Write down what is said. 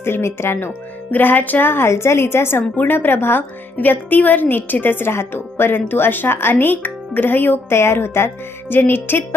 मित्रांनो, ग्रहाच्या हालचालीचा संपूर्ण प्रभाव व्यक्तीवर निश्चितच राहतो, परंतु अशा अनेक ग्रहयोग तयार होतात जे निश्चित.